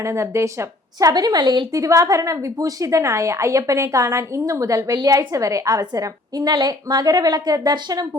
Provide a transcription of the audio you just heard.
നിർദ്ദേശം. ശബരിമലയിൽ തിരുവാഭരണ വിഭൂഷിതനായ അയ്യപ്പനെ കാണാൻ ഇന്നു മുതൽ വെള്ളിയാഴ്ച വരെ അവസരം. ഇന്നലെ മകരവിളക്ക് ദർശനം.